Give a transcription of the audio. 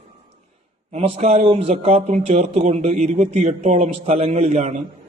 നമസ്കാരവും സക്കാത്തും ചേർത്തുകൊണ്ട് 28ഓളം സ്ഥലങ്ങളിലാണ്.